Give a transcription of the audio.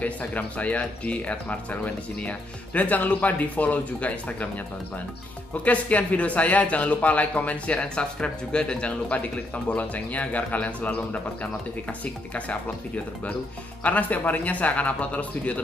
Instagram saya di @marcelwen di sini ya. Dan jangan lupa di follow juga Instagramnya teman-teman. Oke, sekian video saya. Jangan lupa like, comment, share, and subscribe juga. Dan jangan lupa diklik tombol loncengnya agar kalian selalu mendapatkan notifikasi ketika saya upload video terbaru. Karena setiap harinya saya akan upload terus video.